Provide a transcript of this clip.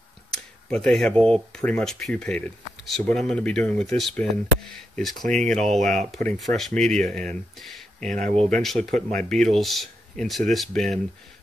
But they have all pretty much pupated. So what I'm going to be doing with this bin is cleaning it all out, putting fresh media in, and I will eventually put my beetles into this bin.